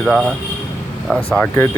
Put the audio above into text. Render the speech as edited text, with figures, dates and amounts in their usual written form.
సాకేతి.